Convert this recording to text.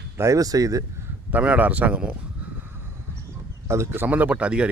தயவு செய்து தமிழ்நாடு அரசாங்கமும் அதுக்கு சம்மந்தப்பட்ட அதிகாரி.